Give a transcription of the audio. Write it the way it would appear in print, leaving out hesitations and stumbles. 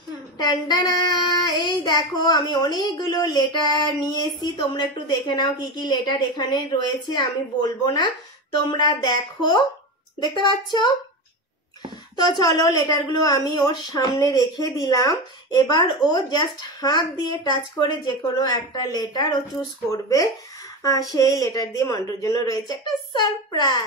টানটানা, এই দেখো আমি অনেকগুলো লেটার নিয়ে এসেছি, তোমরা একটু দেখে নাও কি কি লেটার এখানে রয়েছে, আমি বলবো না, তোমরা দেখো, দেখতে পাচ্ছ? তো চলো লেটারগুলো আমি ওর সামনে রেখে দিলাম। এবার ও জাস্ট হাত দিয়ে টাচ করে যে কোনো একটা লেটার ও চুজ করবে, সেই লেটার দিয়ে মন্টুর জন্য রয়েছে একটা সারপ্রাইজ।